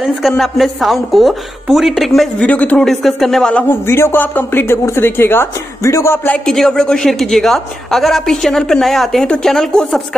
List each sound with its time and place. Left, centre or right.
0.4 s a woman's voice: centre
2.3 s speech: centre
2.8 s a woman's voice: centre
3.6 s a man's voice: left
6.4 s a woman's voice: centre